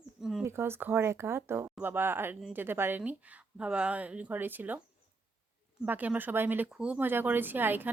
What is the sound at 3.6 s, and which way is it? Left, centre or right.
Speech, right.